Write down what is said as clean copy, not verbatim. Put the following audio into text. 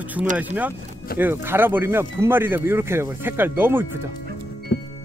주문하시면 갈아버리면 분말이 되고 이렇게 되버려요. 색깔 너무 이쁘죠.